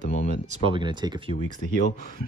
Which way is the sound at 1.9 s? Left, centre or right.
Left.